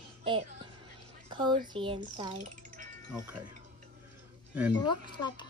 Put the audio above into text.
It's cozy inside. Okay. And it looks like a